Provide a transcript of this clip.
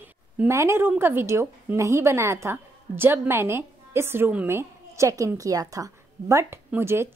मैंने रूम का वीडियो नहीं बनाया था जब मैंने इस रूम में चेक इन किया था, बट मुझे।